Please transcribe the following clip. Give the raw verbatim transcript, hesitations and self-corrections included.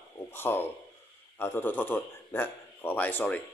Opal อ่าโทษโทษโทษโทษนะฮะขออภัย sorry.